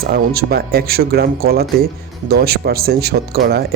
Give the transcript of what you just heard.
Ounce বা 100 গ্রাম কলাতে 10% শতকরা।